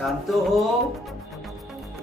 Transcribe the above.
শান্ত হও।